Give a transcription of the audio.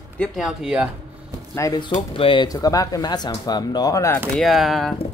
Tiếp theo thì nay bên shop về cho các bác cái mã sản phẩm đó là cái.